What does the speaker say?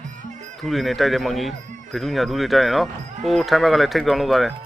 ဒူးတွေနဲ့တိုက်တယ်မောင်ကြီးဘေဒူးညာဒူးတွေတိုက်တယ်နော်ဟိုထိုင်းဘက်ကလည်း take down လုပ်သွားတယ်။